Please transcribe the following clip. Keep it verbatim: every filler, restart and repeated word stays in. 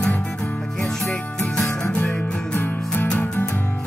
I can't shake these Sunday blues.